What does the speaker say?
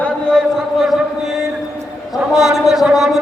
জাতীয় ছাত্র শক্তির সম্মানিত সভাপতি।